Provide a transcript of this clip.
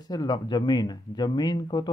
जमीन, जमीन को तो।